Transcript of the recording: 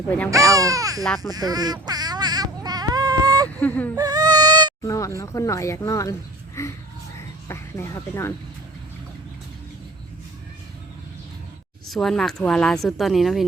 เพิ่นยังไปเอาลักมาเติมอีก นอนเนาะคนหน่อยอยากนอน ไปแม่พาไปนอน สวนหมากถั่วล่าสุดตอนนี้เนาะพี่